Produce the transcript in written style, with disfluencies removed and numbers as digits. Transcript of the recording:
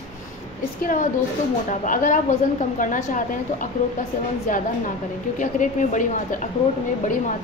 इसके अलावा दोस्तों मोटापा, अगर आप वज़न कम करना चाहते हैं तो अखरोट का सेवन ज़्यादा ना करें, क्योंकि अखरोट में बड़ी मात्रा।